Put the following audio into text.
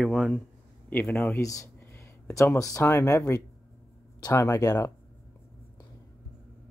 Everyone, even though it's almost time every time I get up.